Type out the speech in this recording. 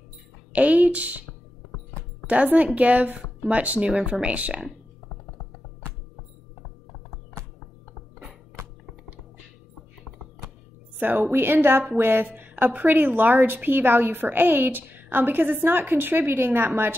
Age doesn't give much new information. So we end up with a pretty large p-value for age because it's not contributing that much.